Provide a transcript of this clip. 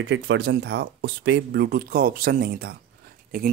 Version था उस पर ब्लूटूथ का ऑप्शन नहीं था, लेकिन।